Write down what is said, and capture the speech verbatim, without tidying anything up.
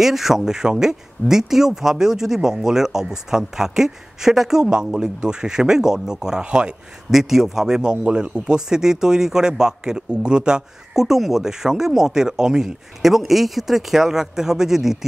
এর সঙ্গে সঙ্গে দ্বিতীয়ভাবেও যদি মঙ্গলের অবস্থান থাকে সেটাকেও মাঙ্গলিক দোষ হিসেবে গণ্য করা হয়। দ্বিতীয়ভাবে মঙ্গলের উপস্থিতি তৈরি করে বাক্যের উগ্রতা, কুটুম্বদের সঙ্গে মতের অমিল। এবং এই ক্ষেত্রে খেয়াল রাখতে হবে যে দ্বিতীয়